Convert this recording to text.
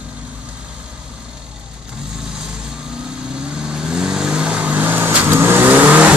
(no speech)